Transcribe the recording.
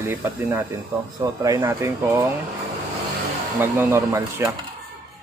Lipat din natin to. So try natin kung magno-normal siya.